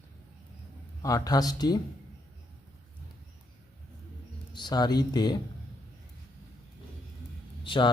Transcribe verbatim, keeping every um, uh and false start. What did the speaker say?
আঠাশটি সারিতে চার।